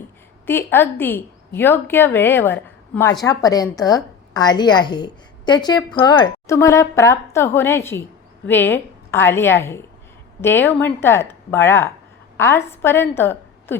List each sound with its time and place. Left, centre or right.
0.4 s a woman's voice: centre